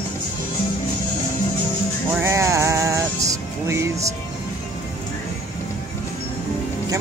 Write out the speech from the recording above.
More hats, please.